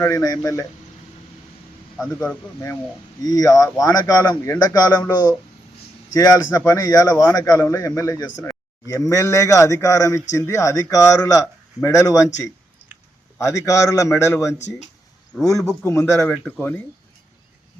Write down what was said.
ఈయన ఎమ్మెల్యే. అందుకొరకు మేము ఈ వానకాలం ఎండాకాలంలో చేయాల్సిన పని ఇవాళ వానకాలంలో ఎమ్మెల్యే చేస్తున్నాడు. ఎమ్మెల్యేగా అధికారం ఇచ్చింది అధికారుల మెడలు వంచి రూల్ బుక్ ముందర పెట్టుకొని.